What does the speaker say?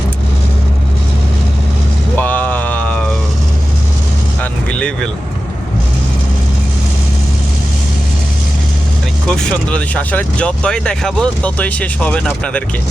Wow, unbelievable, মানে খুব সুন্দর দৃশ্য। আসলে যতই দেখাবো ততই শেষ হবে না আপনাদেরকে।